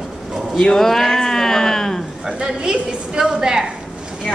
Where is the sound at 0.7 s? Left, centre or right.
Centre.